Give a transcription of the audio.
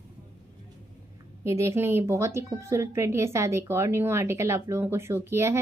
ये देख लें, ये बहुत ही खूबसूरत प्रिंट के साथ एक और न्यू आर्टिकल आप लोगों को शो किया है।